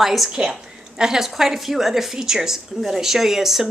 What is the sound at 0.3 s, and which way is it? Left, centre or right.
A woman's voice, centre.